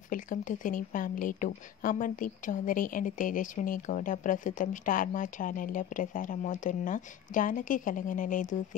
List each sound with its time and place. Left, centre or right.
0.1 s a woman's voice: left